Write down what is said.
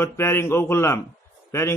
Pairing ও করলাম, pairing.